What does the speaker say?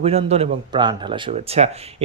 অভিনন্দন এবং প্রাণ ঢালা শুভেচ্ছা।